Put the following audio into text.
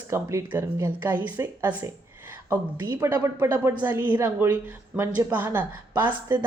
Complete करून घ्याल. काहीसे असे अगदी पटापट पटापट झाली ही रांगोळी. म्हणजे पहा ना, 5 ते